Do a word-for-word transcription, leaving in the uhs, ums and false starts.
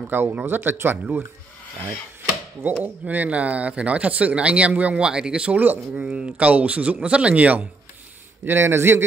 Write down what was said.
Cầu nó rất là chuẩn luôn. Đấy. Gỗ, cho nên là phải nói thật sự là anh em nuôi ong ngoại thì cái số lượng cầu sử dụng nó rất là nhiều. Cho nên là riêng cái